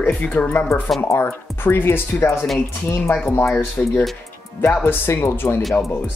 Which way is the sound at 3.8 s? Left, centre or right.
Centre.